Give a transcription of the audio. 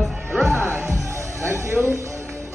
Right. Thank you.